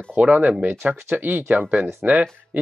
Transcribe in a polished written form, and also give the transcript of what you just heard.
これはね、めちゃくちゃいいキャンペーンですね。